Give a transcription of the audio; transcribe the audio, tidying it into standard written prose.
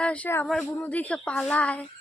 আসে আমার বুনু দেখে পালায়।